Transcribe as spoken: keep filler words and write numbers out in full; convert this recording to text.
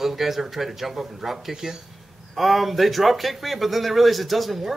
Little guys ever try to jump up and drop kick you? Um, they drop kick me, but then they realize it doesn't work.